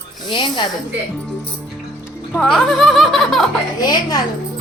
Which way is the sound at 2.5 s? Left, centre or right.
Centre.